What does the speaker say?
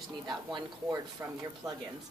Just need that one chord from your plugins.